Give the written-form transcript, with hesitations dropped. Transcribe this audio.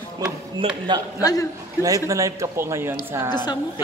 Live na live ka po ngayon sa